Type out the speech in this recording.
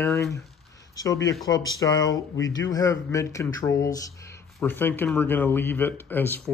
So it'll be a club style. We do have mid controls. We're thinking we're going to leave it as